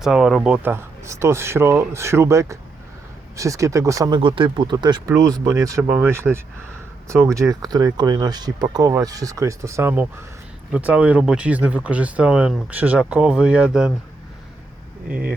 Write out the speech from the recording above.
Cała robota. 100 śrubek, wszystkie tego samego typu, to też plus, bo nie trzeba myśleć co, gdzie, w której kolejności pakować, wszystko jest to samo. Do całej robocizny wykorzystałem krzyżakowy jeden i